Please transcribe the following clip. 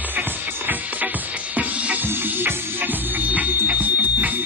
(no speech)